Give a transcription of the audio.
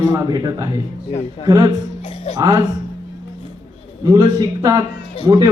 मला भेटत आहे. खरंच आज मुलं शिकतात, मोठे.